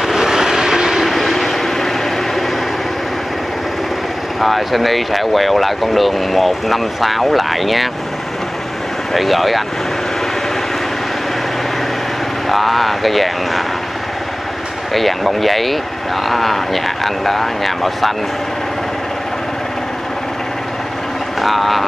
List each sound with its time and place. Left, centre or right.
0.0 s vehicle: centre
1.0 s vehicle: centre
4.4 s speech: centre
9.1 s speech: centre
12.4 s speech: centre
14.9 s speech: centre
21.4 s speech: centre